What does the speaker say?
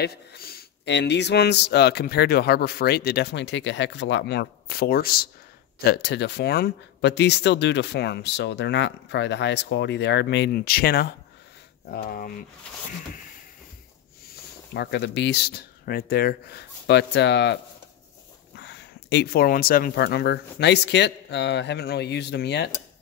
And these ones, compared to a Harbor Freight, they definitely take a heck of a lot more force to deform, but these still do deform, so they're not probably the highest quality. They are made in China. Mark of the Beast right there. But 8417 part number. Nice kit. Haven't really used them yet.